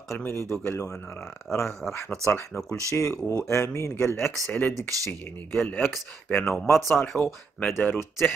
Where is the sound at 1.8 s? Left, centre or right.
Left.